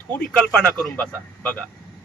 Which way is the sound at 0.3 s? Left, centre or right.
Centre.